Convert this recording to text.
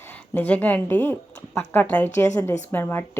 నిజంగా అండి పక్కా ట్రై చేసిన రెసిపీ అనమాట.